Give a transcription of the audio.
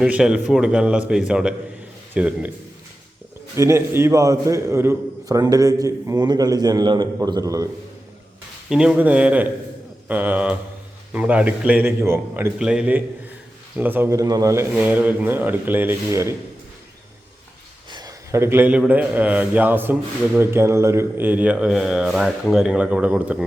ഒരു ഷെൽഫ് കൊടുക്കാനുള്ള സ്പേസ് അവിടെ ചെയ്തിട്ടുണ്ട്. പിന്നെ ഈ ഭാഗത്ത് ഒരു ഫ്രണ്ടിലേക്ക് 3 കള്ളി ജനലാണ് കൊടുത്തിട്ടുള്ളത്. ഇനി നമുക്ക് നേരെ നമ്മുടെ അടുക്കളയിലേക്ക് പോകാം. അടുക്കളയിൽ ഉള്ള സൗകര്യം എന്ന് പറഞ്ഞാൽ നേരെ വരുന്ന അടുക്കളയിലേക്ക് കയറി അടുക്കളയിൽ ഇവിടെ ഗ്യാസും ഇതൊക്കെ വെക്കാനുള്ളൊരു ഏരിയ, റാക്കും കാര്യങ്ങളൊക്കെ ഇവിടെ കൊടുത്തിട്ടുണ്ട്.